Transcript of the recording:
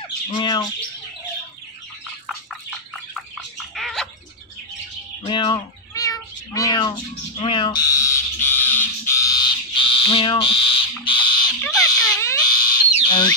Meow. Meow. Meow. Meow. Meow.